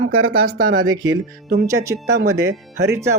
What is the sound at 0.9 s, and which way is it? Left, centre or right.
Speech, centre.